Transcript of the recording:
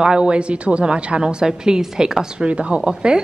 I always do tours on my channel, so please take us through the whole office.